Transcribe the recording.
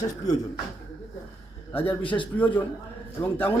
প্রিয়জন, রাজার বিশেষ প্রিয়জন এবং তেমন।